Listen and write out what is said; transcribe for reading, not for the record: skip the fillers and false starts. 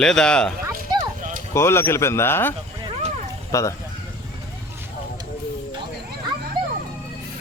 లేదా కోల్లోకి వెళ్ళిపోయిందా? పద.